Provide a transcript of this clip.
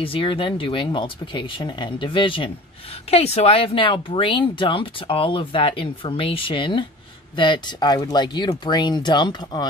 Easier than doing multiplication and division. Okay, so I have now brain dumped all of that information that I would like you to brain dump.